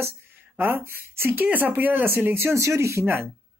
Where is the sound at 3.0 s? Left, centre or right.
Right.